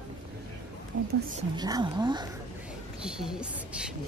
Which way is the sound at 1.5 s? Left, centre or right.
Centre.